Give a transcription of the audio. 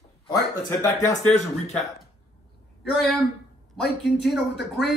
All right, let's head back downstairs and recap. Here I am, Mike Cantino with the Grand